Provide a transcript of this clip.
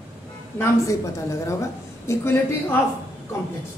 नाम से ही पता लग रहा होगा, equality of complex.